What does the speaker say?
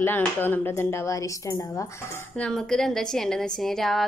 കേട്ടോ നമ്മുടെ ഇതുണ്ടാവുക, അരിഷ്ടം ഉണ്ടാവുക. നമുക്കിത് എന്താ ചെയ്യേണ്ടതെന്ന് വെച്ച് കഴിഞ്ഞാൽ.